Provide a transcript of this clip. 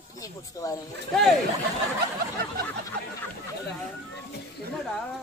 Tea குடிச்சிட்டு வரேன். என்னடா?